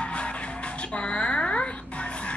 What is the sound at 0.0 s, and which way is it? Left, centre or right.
Music, left.